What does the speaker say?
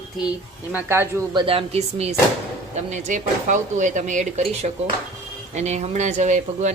એમાં કાજુ, બદામ, કિસમિસ, તમને જે પણ ફાવતું હોય તમે એડ કરી શકો. અને હમણાં જ હવે ભગવાન.